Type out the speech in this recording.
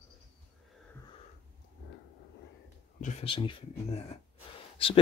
I wonder if there's anything in there. It's a bit.